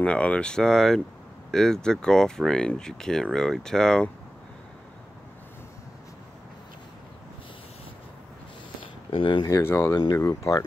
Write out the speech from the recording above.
On the other side is the golf range. You can't really tell. And then here's all the new apartments.